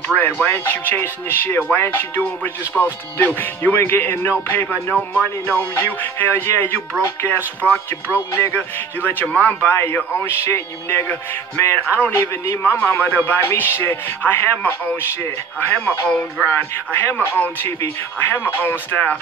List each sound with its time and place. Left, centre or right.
0.2 s a man's voice: left